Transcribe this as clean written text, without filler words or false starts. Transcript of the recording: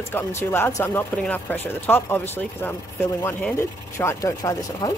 It's gotten too loud, so I'm not putting enough pressure at the top, obviously, because I'm filming one-handed. Don't try this at home.